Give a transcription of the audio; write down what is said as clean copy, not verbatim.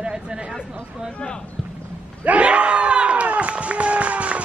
Der als seiner ersten ausgeholfen hat. Ja!